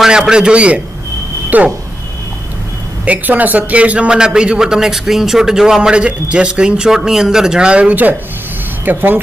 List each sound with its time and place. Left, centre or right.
0.3 s a man's voice: centre
3.1 s a man's voice: right